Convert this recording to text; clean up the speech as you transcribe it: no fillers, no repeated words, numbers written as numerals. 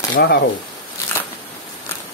Wow.